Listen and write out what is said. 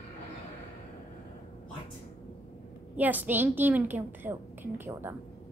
What? Yes, the Ink Demon can kill them.